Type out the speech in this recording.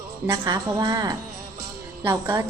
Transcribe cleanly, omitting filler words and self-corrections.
นะคะ เพราะว่า เราก็